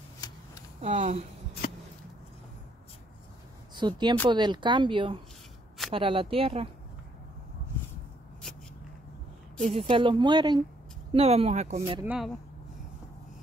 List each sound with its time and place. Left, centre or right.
0.7 s speech: right
3.7 s speech: centre
9.6 s speech: right
12.0 s speech: centre